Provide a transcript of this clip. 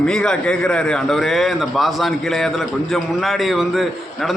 மீகா கேட்குறாரு, ஆண்டவரே இந்த பாசான் கீலேயாத்தில் கொஞ்சம் முன்னாடி வந்து நடந்து.